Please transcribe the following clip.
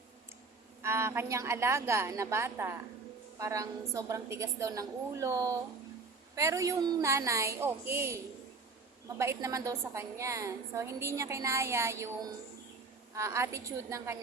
Kanyang alaga na bata. Parang sobrang tigas daw ng ulo. Pero yung nanay, okay. Mabait naman daw sa kanya. So, hindi niya kinaya yung attitude ng kanyang